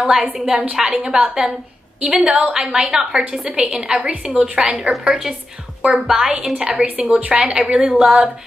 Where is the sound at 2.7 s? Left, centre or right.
Centre.